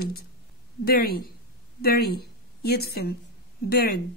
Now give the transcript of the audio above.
Bury, bury يدفن، buried.